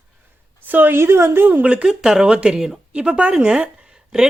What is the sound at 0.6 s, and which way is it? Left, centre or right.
Speech, right.